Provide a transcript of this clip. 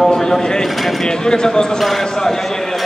3 Joni Heikkinen miehet 19 sarjassa ja Jere.